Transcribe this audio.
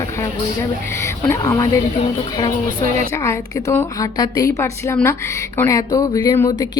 খারাপ হয়ে যাবে। মানে আমাদের রীতিমতো খারাপ অবস্থা হয়ে গেছে। আয়াতকে তো হাঁটাতেই পারছিলাম না, কারণ এত ভিড়ের মধ্যে কি।